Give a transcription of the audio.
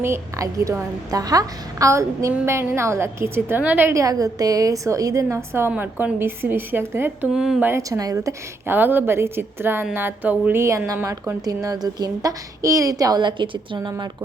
ಆಗಿರುವಂತಹ ನಿಂಬೆಹಣ್ಣಿನ ಅವಲಕ್ಕಿ ಚಿತ್ರಾನ್ನ ರೆಡಿ ಆಗುತ್ತೆ. ಸೊ ಇದನ್ನು ನಾವು ಸರ್ವ್ ಮಾಡ್ಕೊಂಡು ಬಿಸಿ ಬಿಸಿಯಾಗಿ ತಿಂದರೆ ತುಂಬಾ ಚೆನ್ನಾಗಿರುತ್ತೆ. ಯಾವಾಗಲೂ ಬರೀ ಚಿತ್ರಾನ್ನ ಅಥವಾ ಹುಳಿ ಅನ್ನ ಮಾಡ್ಕೊಂಡು ತಿನ್ನೋದಕ್ಕಿಂತ ಈ ರೀತಿ ಅವಲಕ್ಕಿ ಚಿತ್ರಾನ್ನ ಮಾಡ್ಕೊಂಡು.